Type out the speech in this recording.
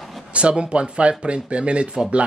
7.5 print per minute for black.